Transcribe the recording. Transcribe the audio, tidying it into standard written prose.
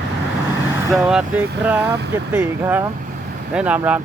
สวัสดีครับกิติครับ แนะนำร้าน